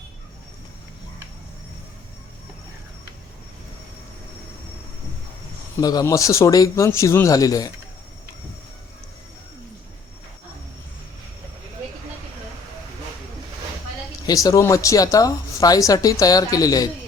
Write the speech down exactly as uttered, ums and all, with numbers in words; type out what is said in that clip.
बघा, मस्त सोडे एकदम शिजून झालेले आहे. हे सर्व मच्छी आता फ्रायसाठी तयार केलेले आहेत.